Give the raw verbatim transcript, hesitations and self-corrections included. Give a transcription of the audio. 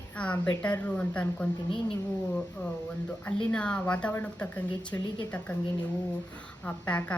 Better ಅಂತ ಅನ್ಕೊತೀನಿ. ನೀವು ಆ, ಒಂದು ಅಲ್ಲಿನ ವಾತಾವರಣಕ್ಕೆ ತಕ್ಕಂಗೆ, ಚಳಿಗೆ ತಕ್ಕಂಗೆ ನೀವು ಪ್ಯಾಕ್.